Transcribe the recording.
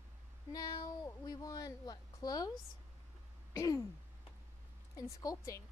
Now we want, what, clothes? And sculpting.